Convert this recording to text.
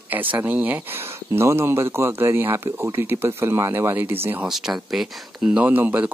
ऐसा नहीं है। 9 नवंबर को अगर यहाँ पे OTT पर फिल्म आने वाली डिज्नी हॉटस्टार पे, तो 9 नवंबर।